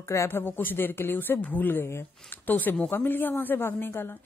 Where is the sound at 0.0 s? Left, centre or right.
Left.